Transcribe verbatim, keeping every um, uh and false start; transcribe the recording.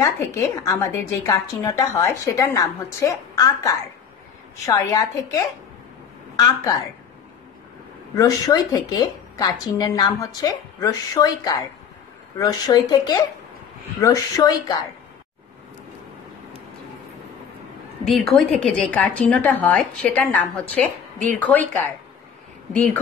থেকে আমাদের যে কার চিহ্নটা হয় সেটার নাম হচ্ছে আকার। সরিয়া থেকে আকার। রস্যই থেকে কার চিহ্নের নাম হচ্ছে রস্যইকার। রস্যই থেকে রস্যইকার। দীর্ঘই থেকে যে কার চিহ্নটা হয় সেটার নাম হচ্ছে দীর্ঘইকার। দীর্ঘ।